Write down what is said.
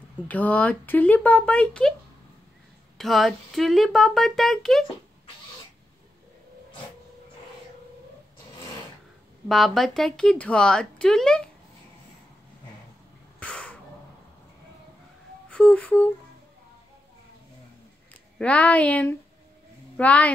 ধর তুলে বাবাইকে, ধর তুলে বাবাটাকে, বাবাটাকে ধর তুলে। ফুফু। Ryan, Ryan.